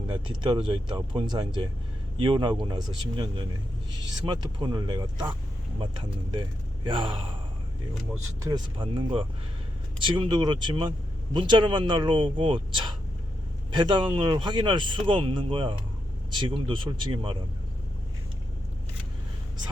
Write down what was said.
내가 뒤떨어져 있다가 본사 이제 이혼하고 나서 10년 전에 스마트폰을 내가 딱 맡았는데, 야, 이거 뭐 스트레스 받는 거야. 지금도 그렇지만 문자로만 날라오고 배당을 확인할 수가 없는 거야. 지금도 솔직히 말하면.